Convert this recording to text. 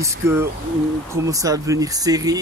Puisque on commençait à devenir serré.